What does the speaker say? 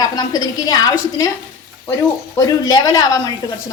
അപ്പം നമുക്ക് ഇതിലേക്ക് ഇനി ആവശ്യത്തിന് ഒരു ലെവലാവാൻ വേണ്ടിയിട്ട് കുറച്ച്.